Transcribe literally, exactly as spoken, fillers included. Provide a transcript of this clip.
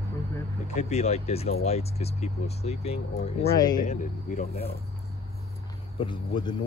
It could be like there's no lights because people are sleeping, or is Right. it abandoned? We don't know. But would the